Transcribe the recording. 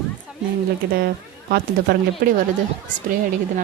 எங்களுக்கு இதை பார்த்து பாருங்கள் எப்படி வருது, ஸ்ப்ரே அடிக்குது.